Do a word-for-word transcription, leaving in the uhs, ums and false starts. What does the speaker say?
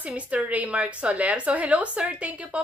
Si Mister Raymark Soler. So hello sir, thank you po.